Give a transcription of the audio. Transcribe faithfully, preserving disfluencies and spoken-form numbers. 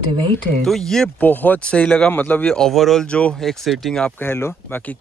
तो ये बहुत सही लगा, मतलब ये ओवरऑल जो एक सेटिंग आप कह लो। बाकी।